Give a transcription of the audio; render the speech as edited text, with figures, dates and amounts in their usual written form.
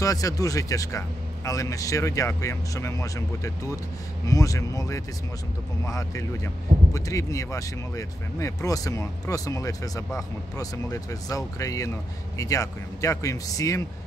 Ситуація дуже тяжка, але ми щиро дякуємо, що ми можемо бути тут, можемо молитись, можемо допомагати людям. Потрібні ваші молитви. Ми просимо молитви за Бахмут, просимо молитви за Україну і дякуємо. Дякуємо всім.